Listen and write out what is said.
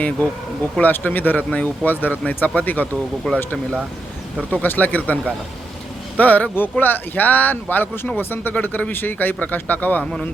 गोकुळाष्टमी धरत नाही, उपवास धरत नाही, चपाती खातो गोकुळाष्टमीला, तर तो कसला कीर्तनकार? तर ह्या बाळकृष्ण वसंत गडकरविषयी काही प्रकाश टाकावा म्हणून.